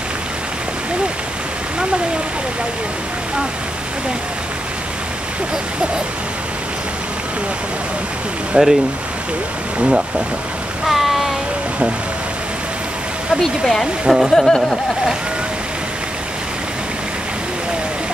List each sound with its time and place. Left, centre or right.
8.5 s speech: right
9.8 s speech: right
10.9 s a sound: centre
13.4 s speech: centre
14.0 s speech: centre
14.3 s speech: centre